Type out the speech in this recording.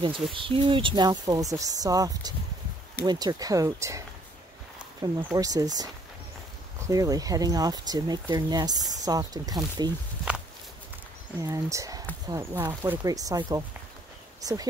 With huge mouthfuls of soft winter coat from the horses, clearly heading off to make their nests soft and comfy. And I thought, wow, what a great cycle. So here.